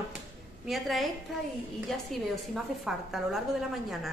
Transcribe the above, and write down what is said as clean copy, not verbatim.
Me voy a traer esta y ya sí veo si me hace falta a lo largo de la mañana.